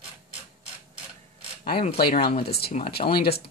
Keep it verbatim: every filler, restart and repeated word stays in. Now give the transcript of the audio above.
I haven't played around with this too much, only just